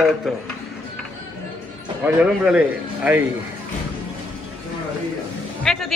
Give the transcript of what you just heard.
Esto. Oye, alúmbrale. Ahí. Esto.